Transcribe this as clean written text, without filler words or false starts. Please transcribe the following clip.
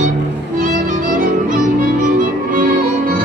(no speech)